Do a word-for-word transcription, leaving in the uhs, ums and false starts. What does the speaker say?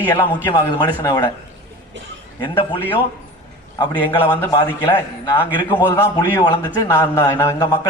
எல்லாம் முக்கியமாகுது மனுஷனை விட. எந்த புலியும் அப்படி எங்களை வந்து பாதிக்கல. நாங்க இருக்கும்போது தான் புலியும் வளர்ந்துச்சு. நான் நான் எங்க மக்கள்.